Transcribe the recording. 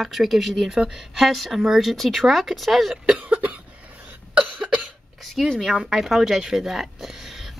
Where it gives you the info. Hess emergency truck, it says. Excuse me, I apologize for that.